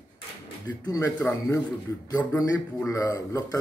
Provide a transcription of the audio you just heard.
De tout mettre en œuvre, d'ordonner pour l'obtention.